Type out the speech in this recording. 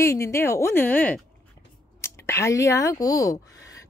있는데요. 오늘 달리아하고